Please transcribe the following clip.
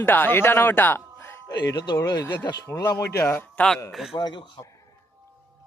এটা না ওটা? এটা তো ওরা যা শুনলাম ওইটা। থাক। এরপর আর কেউ।